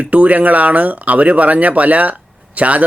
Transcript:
വിട്ടൂരങ്ങളാണ് അവർ പറഞ്ഞ പല.